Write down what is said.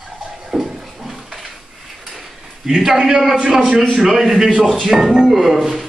Il est arrivé à maturation celui-là, il est bien sorti et tout.